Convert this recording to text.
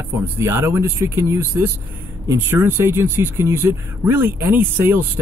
Platforms. The auto industry can use this. Insurance agencies can use it. Really, any sales